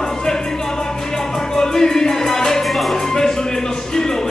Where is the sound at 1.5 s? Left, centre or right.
Centre.